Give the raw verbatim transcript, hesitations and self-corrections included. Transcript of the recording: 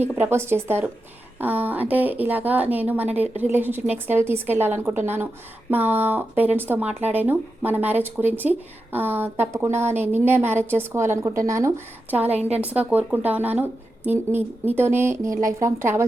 మీకు ప్రపోజ్ చేస్తారు. అంటే ఇలాగా నేను మన relationship next level తీసుకెళ్ళాలనుకుంటున్నాను, మా పేరెంట్స్తో మాట్లాడాను మన మ్యారేజ్ గురించి, తప్పకుండా నేను నిన్నే మ్యారేజ్ చేసుకోవాలనుకుంటున్నాను, చాలా ఇంటెన్స్గా కోరుకుంటా ఉన్నాను, నీ నీ నీతోనే నేను life long travel.